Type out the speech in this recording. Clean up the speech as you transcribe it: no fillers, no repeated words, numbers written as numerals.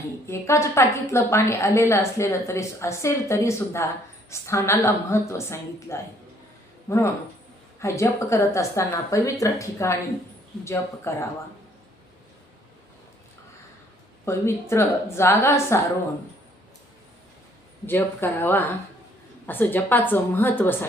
एकाच टाकीतलं पाणी आलेलं असलेलं तरी असेल तरीसुद्धा स्थानाला महत्त्व सांगितलं आहे. म्हणून हा जप करत असताना पवित्र ठिकाणी जप करावा, पवित्र जागा सारून जप करावा, असं जपाचं महत्त्व सांगितलं.